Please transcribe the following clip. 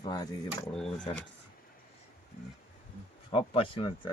মাছ, এই যে বড় বড় চার, সব পার্শে মাছ।